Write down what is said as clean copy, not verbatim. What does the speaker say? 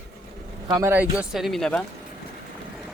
Kamerayı göstereyim yine ben.